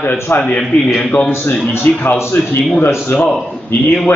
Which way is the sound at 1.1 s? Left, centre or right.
Left.